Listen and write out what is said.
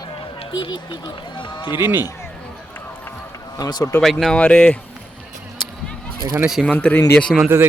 তিরিনি। আমার ছোট্ট বাইক না আমারে এখানে সীমান্তের, ইন্ডিয়া সীমান্তে।